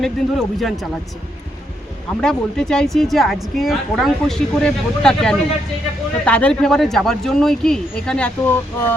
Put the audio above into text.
অনেকদিন ধরে অভিযান চালাচ্ছে। আমরা বলতে চাইছি যে আজকে কোরাংকষি করে ভোটটা কেন? তো তাদের ফেভারে যাবার জন্যই কি এখানে এত